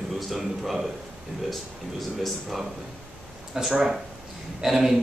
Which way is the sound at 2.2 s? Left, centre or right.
Centre.